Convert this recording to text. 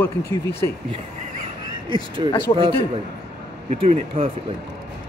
Work in QVC. He's doing it That's what they do. You're doing it perfectly.